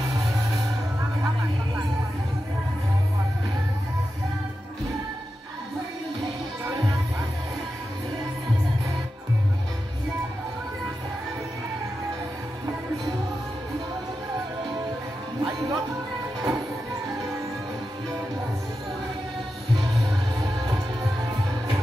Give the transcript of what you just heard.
ไปขึ้นรถ